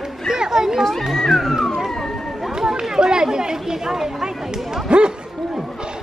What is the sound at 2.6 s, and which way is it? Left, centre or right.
Chatter, centre.